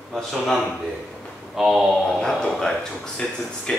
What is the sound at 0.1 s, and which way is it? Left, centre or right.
Speech, centre.